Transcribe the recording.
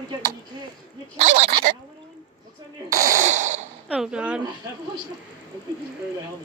I want a cracker. Oh god. I think he's wearing a helmet.